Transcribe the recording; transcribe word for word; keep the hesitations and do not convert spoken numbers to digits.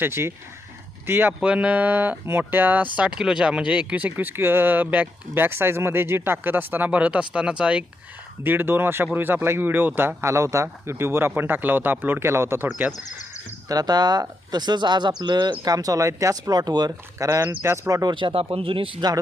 त्याची ती आपण अ, मोठ्या साठ किलोच्या म्हणजे एकवीस एकवीस कि बॅग बॅग साईजमध्ये जी टाकत असताना, भरत असतानाचा एक दीड दोन वर्षापूर्वीचा आपला एक व्हिडिओ होता, आला होता यूट्यूबवर, आपण टाकला होता, अपलोड केला होता थोडक्यात. तर आता तसंच आज आपलं काम चालू आहे त्याच प्लॉटवर, कारण त्याच प्लॉटवरची आता आपण जुनी झाडं.